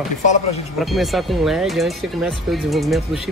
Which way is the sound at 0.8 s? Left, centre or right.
Centre.